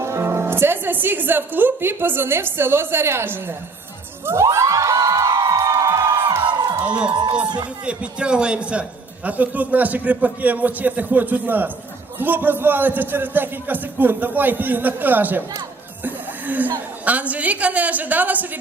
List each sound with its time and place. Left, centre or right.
0.0 s a woman's voice: right
4.4 s crowd: right
5.3 s music: right
6.2 s crowd: right
6.8 s a man's voice: centre
7.4 s speech: right
7.9 s a man's voice: centre
16.0 s music: right
17.1 s a man's voice: centre